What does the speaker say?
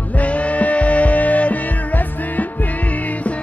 Let it rest in peace.